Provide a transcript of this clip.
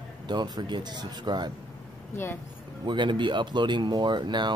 Don't forget to subscribe. Yes. We're going to be uploading more now.